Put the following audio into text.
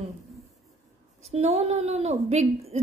No, no, no, no. Big.